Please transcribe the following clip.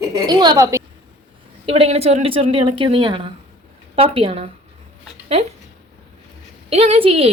ഇങ്ങുവാ പാപ്പി. ഇവിടെ ഇങ്ങനെ ചുരുണ്ടി ചുരുണ്ടി ഇളക്കിയത് നീയാണോ? പാപ്പിയാണോ? ഏ, ഇനി അങ്ങനെ ചെയ്യേ.